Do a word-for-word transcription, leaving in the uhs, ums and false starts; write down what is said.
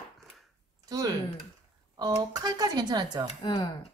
둘. 둘. 어, 칼까지 괜찮았죠? 응.